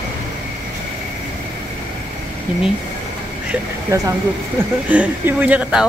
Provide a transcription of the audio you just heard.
Ini nggak sanggup. Ibunya ketawa.